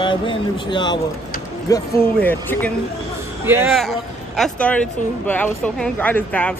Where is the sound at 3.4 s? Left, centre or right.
Centre.